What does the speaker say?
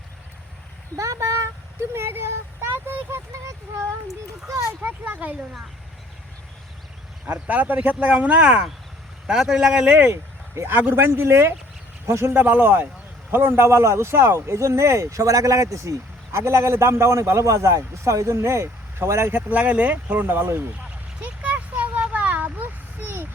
বাবা, তুমি এটা তাড়াতাড়ি খেত লাগাইতে এখন দিকে কেউ খেত লাগাইলো না। আর তাড়াতাড়ি খেত লাগাবো না, তাড়াতাড়ি লাগাইলে এই আগুর বাইন দিলে ফসলটা ভালো হয়, ফলনটা ভালো হয়, বুঝছাও? এই জন্যে সবার আগে লাগাইতেছি। আগে লাগাইলে দামটা অনেক ভালো পাওয়া যায়, বুঝছাও? এই জন্যে সবার আগে ক্ষেত লাগাইলে ফলনটা ভালো হইব। ঠিক আছে বাবা, বুঝছি।